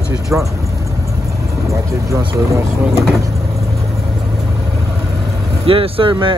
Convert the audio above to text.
It's drunk. Watch it drunk so it won't swing and hit you. Yes, sir, man.